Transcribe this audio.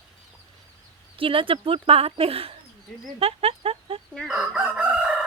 กินแล้วจะปูดปาดไหมคะ น่า